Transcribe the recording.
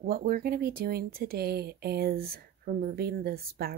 What we're going to be doing today is removing this